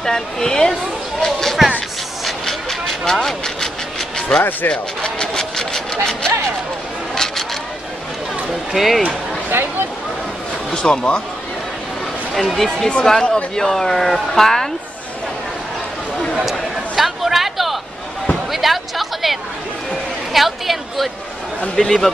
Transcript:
That is Frass. Wow. Frazzle. Ganda eh. Okay. Very good. Gusto mo? And this is one of your fans. Champurado. Without chocolate. Healthy and good. Unbelievable.